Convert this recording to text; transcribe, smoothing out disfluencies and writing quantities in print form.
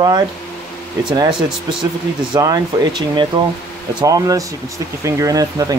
It's an acid specifically designed for etching metal. It's harmless, you can stick your finger in it, nothing.